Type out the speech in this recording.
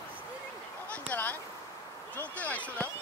やばいんじゃない？条件は一緒だよ。